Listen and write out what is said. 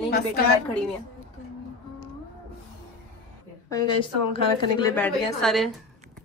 बेटियां खड़ी हुई हैं। गाइस, तो हम खाना खाने के लिए बैठ गए हैं सारे।